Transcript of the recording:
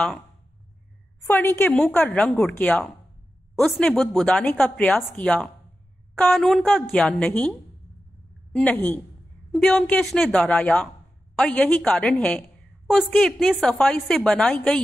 फणी के मुंह का रंग उड़ गया। उसने बुदबुदाने का प्रयास किया, कानून का ज्ञान नहीं? नहीं, ब्योमकेश ने दोहराया, और यही कारण है उसकी इतनी सफाई से बनाई गई।